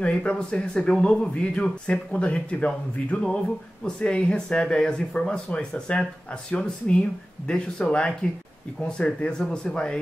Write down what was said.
Aí para você receber um novo vídeo. Sempre quando a gente tiver um vídeo novo, você aí recebe aí as informações, tá certo? Acione o sininho, deixa o seu like e com certeza você vai